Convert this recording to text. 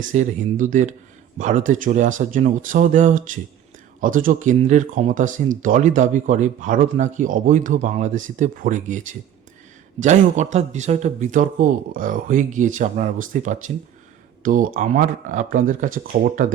দেশের হিন্দুদের ভারতে চলে আসার জন্য উৎসাহ দেওয়া হচ্ছে, অথচ কেন্দ্রের ক্ষমতাসীন দলই দাবি করে ভারত নাকি অবৈধ বাংলাদেশিতে ভরে গিয়েছে। যাই হোক, অর্থাৎ বিষয়টা বিতর্ক হয়ে গিয়েছে, আপনারা বুঝতেই পারছেন। তো আমার আপনাদের কাছে খবরটা।